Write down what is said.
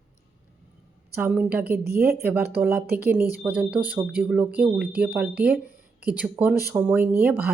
চাউমিনটাকে দিয়ে এবার তলা থেকে নিচ পর্যন্ত সবজিগুলোকে উল্টিয়ে পাল্টিয়ে কিছুক্ষণ সময় নিয়ে।